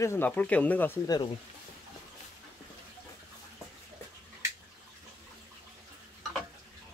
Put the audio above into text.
그래서 나쁠 게 없는 것 같습니다, 여러분.